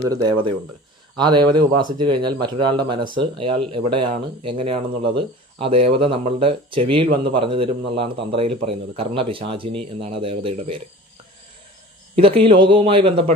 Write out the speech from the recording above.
ദേവതയുണ്ട്. ആ ദേവതയെ ഉപാസിച്ചു കഴിഞ്ഞാൽ മറ്റൊരാളുടെ മനസ്സ് അയാൾ എവിടെയാണ് എങ്ങനെയാണെന്നുള്ളത് ആ ദേവത നമ്മളുടെ ചെവിയിൽ വന്ന് പറഞ്ഞു തരും എന്നുള്ളതാണ് തന്ത്രയിൽ പറയുന്നത്. കർണപിശാചിനി എന്നാണ് ആ ദേവതയുടെ പേര്. ഇതൊക്കെ ഈ ലോകവുമായി ബന്ധപ്പെട്ട.